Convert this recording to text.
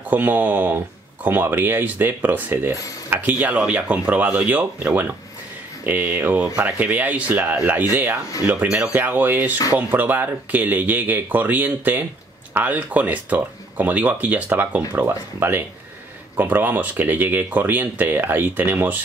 Cómo habríais de proceder. Aquí ya lo había comprobado yo, pero bueno, para que veáis la idea, lo primero que hago es comprobar que le llegue corriente al conector. Como digo, aquí ya estaba comprobado, ¿vale? Comprobamos que le llegue corriente, ahí tenemos.